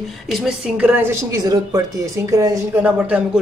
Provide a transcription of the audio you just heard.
इसमें सिंक्रोनाइजेशन की ज़रूरत पड़ती है, सिंक्रोनाइजेशन करना पड़ता है हमको।